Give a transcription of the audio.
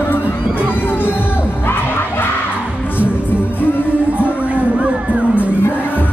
절대 그대로 못 보내.